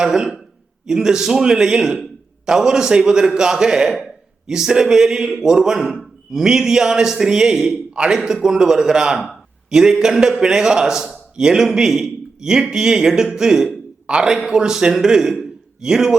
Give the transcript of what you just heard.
இந்த சூழ்நிலையில் தவறு செய்வதற்காக இஸ்ரவேலில் ஒருவன் மீதியான ஸ்திரியை அழைத்து கொண்டு வருகிறான். இதை கண்ட பினெகாஸ் எழும்பி ஈட்டியை எடுத்து அறைக்குள் சென்று